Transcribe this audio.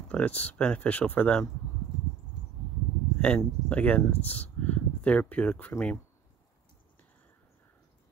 But it's beneficial for them. And again, it's therapeutic for me.